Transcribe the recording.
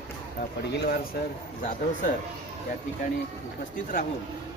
पडगिलवार sir, Jadhav sir या ठिकाणी उपस्थित राहून.